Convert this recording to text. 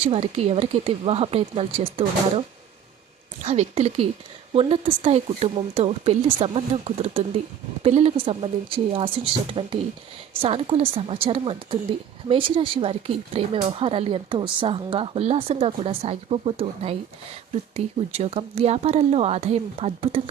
వారికి ఎవరికైతే వివాహ ప్రయత్నాలు చేస్తూ ఉన్నారో ఆ వ్యక్తులకి ఉన్నత స్థాయి కుటుంబంతో పెళ్లి సంబంధం కుదురుతుంది. పిల్లలకు సంబంధించి ఆశించినటువంటి సానుకూల సమాచారం అందుతుంది. మేషరాశి వారికి ప్రేమ వ్యవహారాలు ఎంతో ఉత్సాహంగా, ఉల్లాసంగా కూడా సాగిపోతూ ఉన్నాయి. వృత్తి, ఉద్యోగం, వ్యాపారాల్లో ఆదాయం అద్భుతంగా.